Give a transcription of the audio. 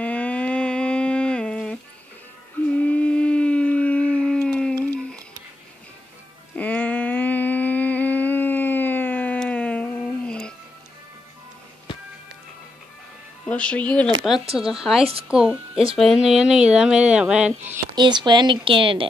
I'll show you the back to the high school. It's when you get it.